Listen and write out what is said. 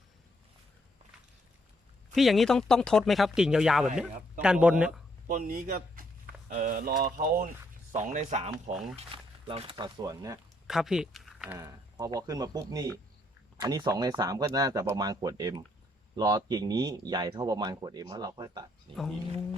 พี่อย่างนี้ต้องทดไหมครับ กิ่งยาวๆแบบเนี้ย ใช่ครับ ด้านบนเนี่ย ต้นนี้ก็ รอเขา2 ใน 3ของ เราสัดส่วนเนี่ย ครับพี่ พอขึ้นมาปุ๊บนี่ อันนี้2 ใน 3ก็น่าจะประมาณขวด M รอกิ่งนี้ใหญ่เท่าประมาณขวด M แล้วเราค่อยตัดอีก อ๋อ ทีนึง